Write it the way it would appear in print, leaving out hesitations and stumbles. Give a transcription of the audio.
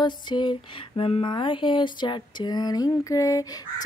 When my hair start turning grey.